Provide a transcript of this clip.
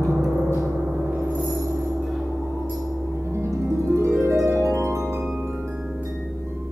(no speech)